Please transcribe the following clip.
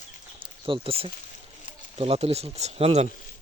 চলতেছে, তোলাতুলি চলতেছে। রঞ্জন।